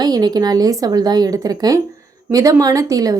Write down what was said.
இன்றைக்கி நான் லேஸ் அவல் தான் எடுத்திருக்கேன். மிதமான தீயில.